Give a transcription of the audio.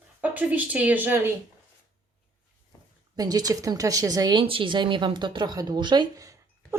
Oczywiście, jeżeli będziecie w tym czasie zajęci i zajmie Wam to trochę dłużej,